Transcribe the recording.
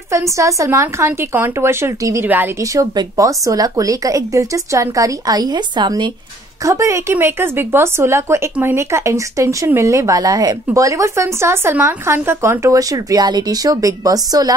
Film star Salman Khan के controversial TV reality show Bigg Boss 16 को लेकर एक दिलचस्प जानकारी आई है सामने। खबर है कि makers big boss 16 को एक महीने का एक्सटेंशन मिलने वाला है। बॉलीवुड फिल्म स्टार सलमान खान का controversial reality show Bigg Boss 16।